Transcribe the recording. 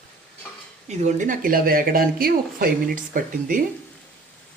ఇదిగోండి, నాకు ఇలా వేగడానికి ఒక 5 మినిట్స్ పట్టింది.